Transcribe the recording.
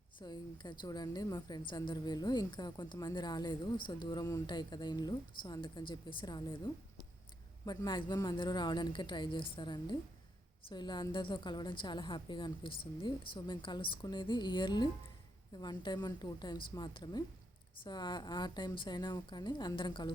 So ఇంకా చూడండి మా ఫ్రెండ్స్ అందరు వీళ్ళు. ఇంకా కొంతమంది రాలేదు. సో దూరం ఉంటాయి కదా ఇండ్లు, సో అందుకని చెప్పేసి రాలేదు. బట్ మ్యాక్సిమం అందరూ రావడానికి ట్రై చేస్తారండి. సో ఇలా అందరితో కలవడం చాలా హ్యాపీగా అనిపిస్తుంది. సో మేము కలుసుకునేది yearly one time and two times మాత్రమే. సో ఆ టైమ్స్ అయినా కానీ అందరం.